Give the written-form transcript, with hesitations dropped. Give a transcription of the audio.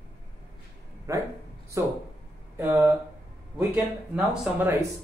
Right? So we can now summarize.